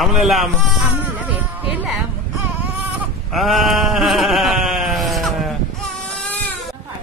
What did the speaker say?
आम ले ला आम। आम ले ले आम।